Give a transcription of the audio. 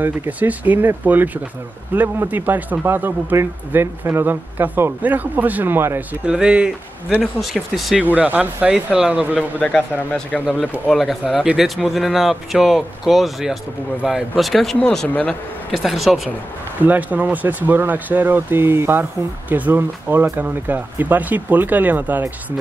Δείτε κι εσείς, είναι πολύ πιο καθαρό. Βλέπουμε τι υπάρχει στον πάτο που πριν δεν φαινόταν καθόλου. Δεν έχω αποφασίσει αν μου αρέσει. Δηλαδή, δεν έχω σκεφτεί σίγουρα αν θα ήθελα να το βλέπω πεντακάθαρα μέσα και να τα βλέπω όλα καθαρά. Γιατί έτσι μου δίνει ένα πιο cozy, ας το πούμε, vibe. Βασικά όχι μόνο σε μένα και στα χρυσόψαρα. Τουλάχιστον όμως έτσι μπορώ να ξέρω ότι υπάρχουν και ζουν όλα κανονικά. Υπάρχει πολύ καλή ανατάραξη στην